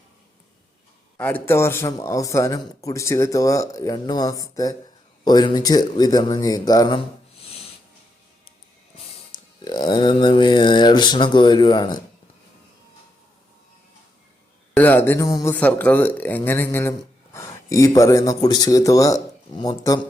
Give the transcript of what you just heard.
അടുത്ത വർഷം അവസാനം കുടിശ്ശിക തുക 2 മാസത്തെ ഒരുമിച്ച് വിതരണം ചെയ്യും. കാരണം ഇലക്ഷനൊക്കെ വരുവാണ്. അതിനു മുമ്പ് സർക്കാർ എങ്ങനെയെങ്കിലും ഈ പറയുന്ന കുടിശ്ശിക തുക മൊത്തം.